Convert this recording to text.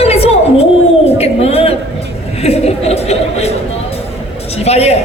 没错，哦，เก่งมาก 洗发液。